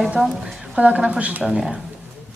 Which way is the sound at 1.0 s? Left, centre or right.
Right.